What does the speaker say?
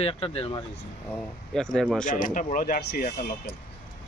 একটা 1.5 মাস হয়েছে। 1-1.5 মাস। একটা বড় জার্সি, একটা লোকাল।